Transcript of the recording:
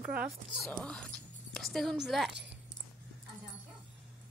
Minecraft, so stay tuned for that.